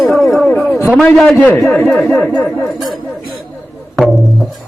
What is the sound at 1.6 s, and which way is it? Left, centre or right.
Speech, centre.